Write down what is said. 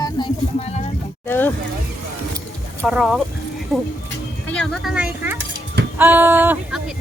เด้อ ขอร้อง เขย่ารสอะไรคะ เออ เอาเผ็ด